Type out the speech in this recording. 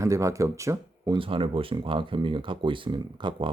한 대밖에 없죠. 원소 하늘 보신 과학현미경 갖고 있으면 갖고 와.